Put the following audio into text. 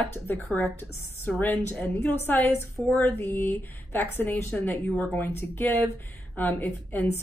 The correct syringe and needle size for the vaccination that you are going to give.